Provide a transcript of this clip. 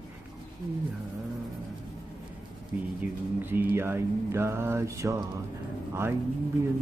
Vì những gì anh đã cho anh biết.